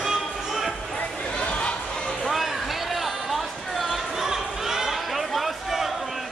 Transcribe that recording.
Brian, head up. Posture up. Got a best guard, Brian.